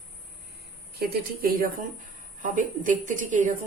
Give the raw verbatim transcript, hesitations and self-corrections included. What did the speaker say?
খেতে ঠিক এইরকম হবে, দেখতে ঠিক এইরকম।